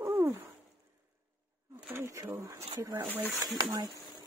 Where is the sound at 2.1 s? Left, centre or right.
Right.